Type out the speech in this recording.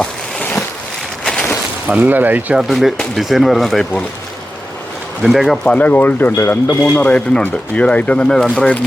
നല്ല ലൈറ്റ് ചാർട്ടിൽ ഡിസൈൻ വരുന്ന ടൈപ്പുകൾ. ഇതിന്റെയൊക്കെ പല ക്വാളിറ്റി ഉണ്ട്. 2-3 റേറ്റിനുണ്ട്. ഈ ഒരു ഐറ്റം തന്നെ 2 റേറ്റിന്.